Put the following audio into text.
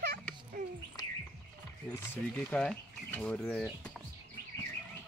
ये स्विगी का है और।